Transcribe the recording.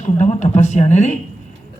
చేసుకుంటామో తపస్య అనేది.